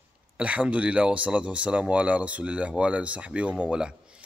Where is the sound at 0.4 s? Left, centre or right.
Right.